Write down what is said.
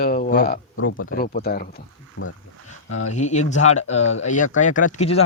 रोपं तयार. रोपं तयार होतात. बरं. ही एक झाड एका एकरात किती झाड?